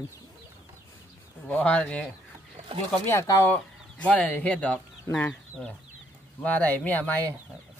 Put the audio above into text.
บ่นี่ อยู่กับเมียเก่าบ่ได้เฮ็ดดอก นะ เออ ว่าได้เมียใหม่